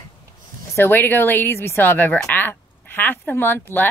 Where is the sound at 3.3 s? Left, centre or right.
Left.